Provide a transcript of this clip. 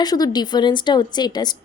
শুধু ডিফারেন্সটা হচ্ছে এটা।